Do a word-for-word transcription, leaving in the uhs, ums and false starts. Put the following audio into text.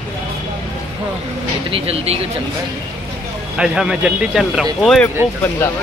इतनी जल्दी क्यों चल रहा है? अच्छा मैं जल्दी चल रहा हूँ। ओए खूब बंदा।